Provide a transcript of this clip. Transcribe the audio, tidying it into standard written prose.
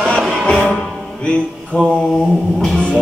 Because.